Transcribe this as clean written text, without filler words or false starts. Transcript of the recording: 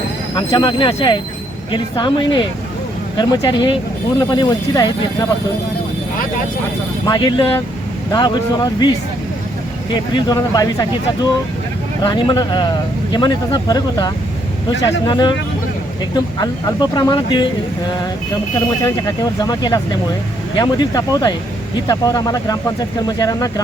आमच्या मागण्या अशा आहेत, गेली 6 महिने कर्मचारी हे पूर्णपणे वंचित आहेत वेतनापासून. मागील 10 ऑगस्ट 2020 ते एप्रिल 2022 अखेरचा जो राहणीमान किमान वेतनाचा फरक होता, तो शासनानं एकदम अल्प प्रमाणात कर्मचाऱ्यांच्या खात्यावर जमा केला असल्यामुळे यामधील तफावत आहे. ही तफावत आम्हाला ग्रामपंचायत कर्मचाऱ्यांना.